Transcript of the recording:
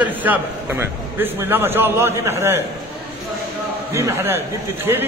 السمك. تمام. بسم الله ما شاء الله. دي محراب، دي محراب، دي بتتخلي.